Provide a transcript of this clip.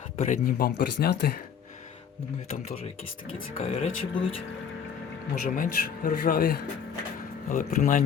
Передній бампер зняти. Думаю, там теж якісь такі цікаві речі будуть. Може, менш ржаві, але принаймні.